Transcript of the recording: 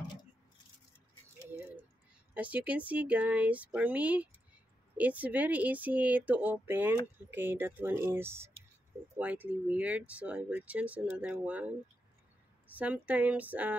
Ayan. As you can see, guys, for me, it's very easy to open. Okay, that one is quietly weird, so I will change another one. Sometimes,